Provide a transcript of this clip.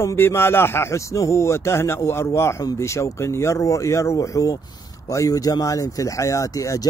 بما لاح حسنه، وتهنأ أرواح بشوق يروح، وأي جمال في الحياة أجل.